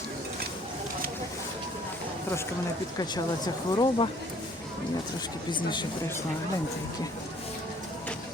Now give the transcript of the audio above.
Трошки мене підкачала ця хвороба. Я трошки пізніше прийшла. Гляньте, які.